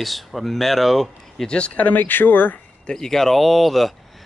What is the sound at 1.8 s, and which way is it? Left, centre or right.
Speech, left.